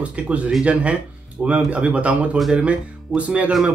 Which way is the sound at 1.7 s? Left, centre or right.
Right.